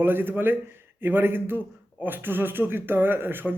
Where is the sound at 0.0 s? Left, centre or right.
Right.